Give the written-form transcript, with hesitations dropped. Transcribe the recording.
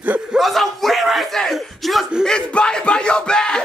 I was like, where is it? She goes, it's by your bed.